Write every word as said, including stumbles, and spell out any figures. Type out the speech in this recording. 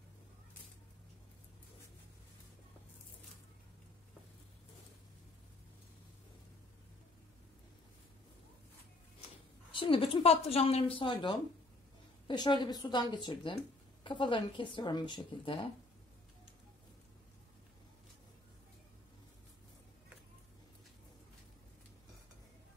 Şimdi bütün patlıcanlarımı soydum ve şöyle bir sudan geçirdim. Kafalarını kesiyorum bu şekilde.